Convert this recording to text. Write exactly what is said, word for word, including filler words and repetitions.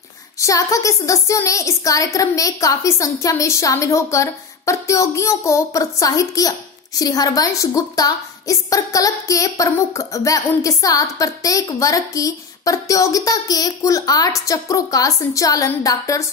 शाखा के सदस्यों ने इस कार्यक्रम में काफी संख्या में शामिल होकर प्रतियोगियों को प्रोत्साहित किया। श्री हरवंश गुप्ता इस पर क्लब के प्रमुख व उनके साथ प्रत्येक वर्ग की प्रतियोगिता के कुल आठ चक्रों का संचालन डॉक्टर।